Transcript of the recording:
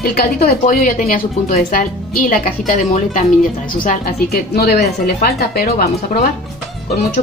El caldito de pollo ya tenía su punto de sal y la cajita de mole también ya trae su sal, así que no debe de hacerle falta, pero vamos a probar. Con mucho